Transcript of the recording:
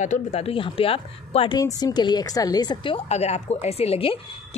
तो बता दूँ, यहाँ पे आप 1/4 इंच सिम के लिए एक्स्ट्रा ले सकते हो अगर आपको ऐसे लगे।